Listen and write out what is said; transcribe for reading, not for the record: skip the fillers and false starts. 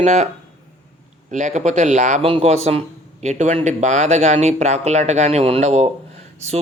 లేకపోతే లాభం కోసం ఎటువంటి బాధ కానీ ప్రాకులాట కానీ ఉండవో.